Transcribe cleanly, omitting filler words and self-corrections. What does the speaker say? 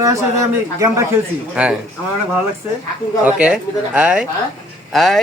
আসলে আমি গেমটা খেলছি, হ্যাঁ, আমার অনেক ভালো লাগছে। ওকে, আয় আয়।